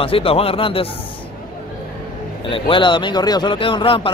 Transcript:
Juancito, Juan Hernández. En la escuela Domingo Ríos solo queda un round para